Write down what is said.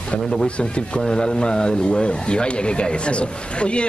También lo podéis sentir con el alma del huevo. Y vaya que cae eso. Oye,